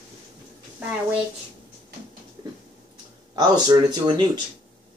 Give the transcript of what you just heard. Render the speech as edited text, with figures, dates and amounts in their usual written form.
By a witch. I was turned into a newt.